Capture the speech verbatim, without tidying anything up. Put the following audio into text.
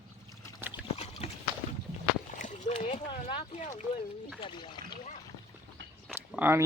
પાણી.